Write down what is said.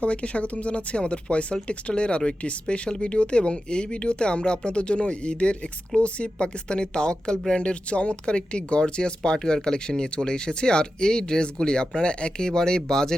সবাইকে স্বাগতম জানাচ্ছি আমাদের ফয়সাল টেক্সটাইলের আরও একটি স্পেশাল ভিডিওতে। এবং এই ভিডিওতে আমরা আপনাদের জন্য ঈদের এক্সক্লুসিভ পাকিস্তানি তাওয়াক্কাল ব্র্যান্ডের চমৎকার একটি gorgeous party wear collection নিয়ে চলে এসেছি। আর এই ড্রেসগুলি আপনারা একেবারে বাজেট